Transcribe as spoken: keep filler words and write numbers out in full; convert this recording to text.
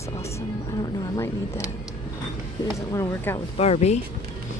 Awesome. I don't know. I might need that. He doesn't want to work out with Barbie.